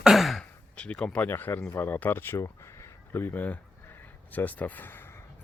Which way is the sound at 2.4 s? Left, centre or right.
Left.